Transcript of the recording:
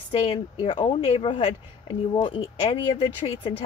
Stay in your own neighborhood and you won't eat any of the treats until